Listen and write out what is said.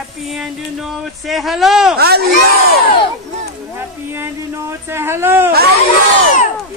Happy and you know it, say hello. Hello. Happy and you know it, say hello. Hello.